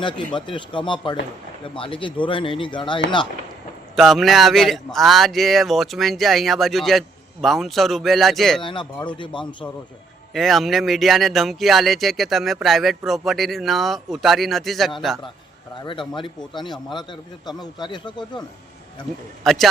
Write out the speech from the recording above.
નથી, 32 કમા પડેલો, એટલે માલિકી ધોરણ એની ગણાય ના. તો અમને આવી તારીખમાં. આ જે વોચમેન છે અહીંયા બાજુ જે બાઉન્સર ઉભેલા છે, એના ભાડુથી બાઉન્સરો છે. એ અમને મીડિયાને ધમકી આલે છે કે તમે પ્રાઇવેટ પ્રોપર્ટી ન ઉતારી નથી શકતા. પ્રાઇવેટ અમારી પોતાની, અમારા તરફથી તમે ઉતારી શકો છો ને એમ કહું. અચ્છા.